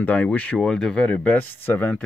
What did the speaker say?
I wish you all the very best. 70.